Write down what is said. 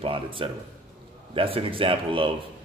Bond, etc. That's an example of